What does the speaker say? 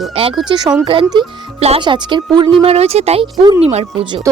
এক হচ্ছে সংক্রান্তি, প্লাস আজকের পূর্ণিমা রয়েছে, তাই পূর্ণিমার পুজো। তো।